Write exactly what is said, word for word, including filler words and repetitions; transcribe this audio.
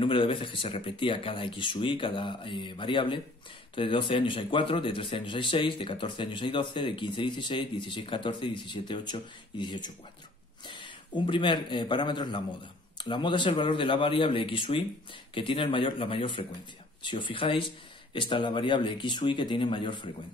Número de veces que se repetía cada x sub i, cada eh, variable. Entonces, de doce años hay cuatro, de trece años hay seis, de catorce años hay doce, de quince dieciséis, dieciséis catorce, diecisiete ocho y dieciocho cuatro. Un primer eh, parámetro es la moda. La moda es el valor de la variable x sub i que tiene el mayor, la mayor frecuencia. Si os fijáis, esta es la variable x sub i que tiene mayor frecuencia.